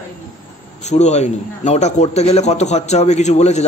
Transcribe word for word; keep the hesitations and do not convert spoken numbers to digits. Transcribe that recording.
শুরু হয়নি। না, ওটা করতে গেলে কত খরচা হবে কিছু বলেছে?